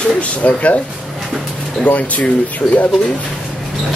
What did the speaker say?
Okay. We're going to 3, I believe.